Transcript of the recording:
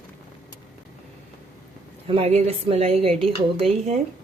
हमारी रसमलाई रेडी हो गई है।